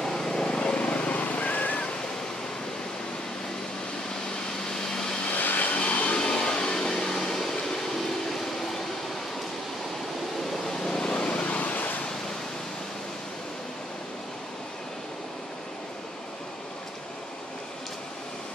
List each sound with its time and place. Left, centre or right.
0.0 s vehicle: centre
0.6 s vehicle: left
5.3 s vehicle: left
5.8 s vacuum cleaner: left
6.5 s a sound: left
7.3 s vehicle: centre
10.4 s a sound: centre
10.9 s vehicle: left